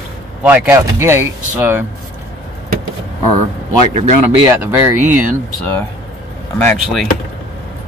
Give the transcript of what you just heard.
Like out the gate, so, or like they're going to be at the very end, so I'm actually